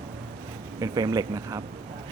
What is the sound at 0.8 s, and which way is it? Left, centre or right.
Speech, centre.